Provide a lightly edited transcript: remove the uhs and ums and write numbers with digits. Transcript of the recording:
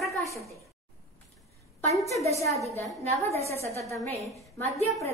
प्रकाशते। 1915 शततमे।